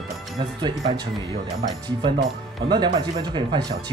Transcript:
等级，但是最一般成员也有200积分哦。哦，那200积分就可以换小七。